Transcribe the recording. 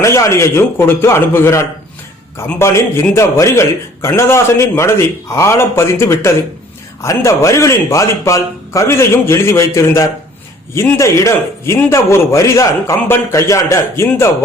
கணையாளியையும் கொடுத்து அனுப்புகிறான். கம்பனின் இந்த வரிகள் கண்ணதாசனின் மனதில் ஆழ பதிந்து விட்டது. அந்த வரிகளின் பாதிப்பால் கவிதையும் எழுதி வைத்திருந்தார். இந்த இடம், இந்த ஒரு வரிதான் கம்பன் கையாண்ட இந்த